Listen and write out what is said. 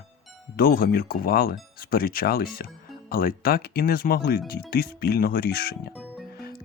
Довго міркували, сперечалися, але так і не змогли дійти спільного рішення.